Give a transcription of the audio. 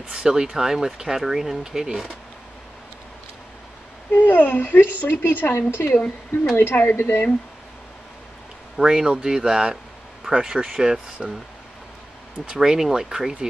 It's silly time with Katerine and Katie. Yeah, it's sleepy time too. I'm really tired today. Rain will do that. Pressure shifts, and it's raining like crazy.